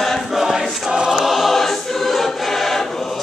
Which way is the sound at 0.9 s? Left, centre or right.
Centre.